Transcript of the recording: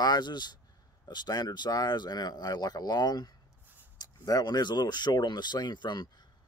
Sizes, a standard size and like a long. That one is a little short on the seam from